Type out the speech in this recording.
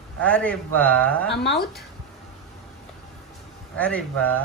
अरे वाह। माउथ। अरे वाह।